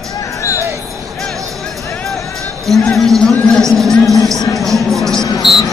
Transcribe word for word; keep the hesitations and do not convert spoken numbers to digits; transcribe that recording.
Anthony Lopez of New Mexico, first.